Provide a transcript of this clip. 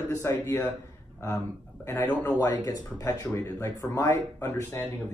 This idea, and I don't know why it gets perpetuated. Like, from my understanding of